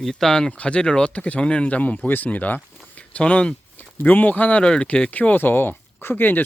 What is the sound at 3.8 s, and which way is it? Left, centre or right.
Speech, left.